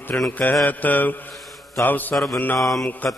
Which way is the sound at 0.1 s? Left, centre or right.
Left.